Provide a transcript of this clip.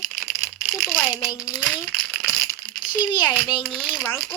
포도 알맹이, 키위 알맹이, 왕꼬.